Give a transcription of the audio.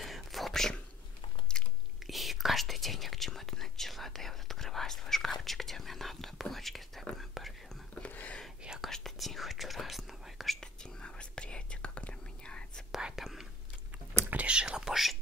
В общем, и каждый день я к чему это начала, да я вот открываю свой шкафчик, где у меня на одной полочке стоят мои парфюмы. Я каждый день хочу разного, и каждый день мое восприятие как-то меняется. Поэтому решила больше.